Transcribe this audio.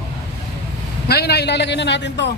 Ngayon na, ilalagay na natin to.